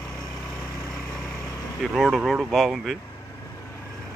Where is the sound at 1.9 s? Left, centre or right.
Centre.